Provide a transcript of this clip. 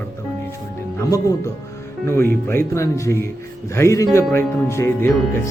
అనేటువంటి నమ్మకంతో నువ్వు ఈ ప్రయత్నాన్ని చెయ్యి, ధైర్యంగా ప్రయత్నం చేయి. దేవుడు.